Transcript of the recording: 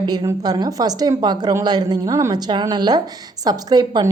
எப்படி இருக்குன்னு பாருங்கள். ஃபஸ்ட் டைம் பார்க்குறவங்களா இருந்தீங்கன்னா நம்ம சேனலை சப்ஸ்கிரைப் பண்ணி.